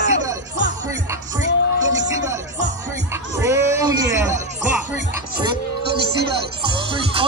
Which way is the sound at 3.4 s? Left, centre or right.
Centre.